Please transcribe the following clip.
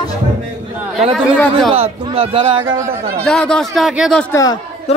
তাহলে তুমি তোমরা যারা 11টা তারা যাও 10টা, কে 10টা? তোর।